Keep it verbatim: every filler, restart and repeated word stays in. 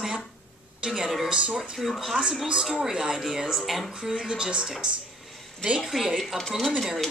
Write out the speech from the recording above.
Managing editors sort through possible story ideas and crew logistics. They create a preliminary